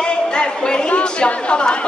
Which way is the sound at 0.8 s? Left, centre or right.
Left.